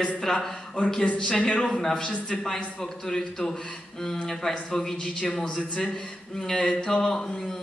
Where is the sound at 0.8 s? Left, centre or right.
Left.